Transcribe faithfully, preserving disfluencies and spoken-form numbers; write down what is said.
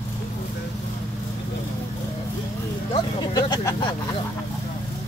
Ya, ya.